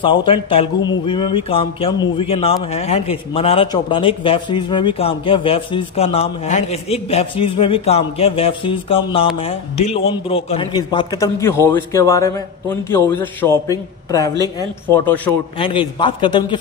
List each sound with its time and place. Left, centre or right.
0.0 s a man's voice: centre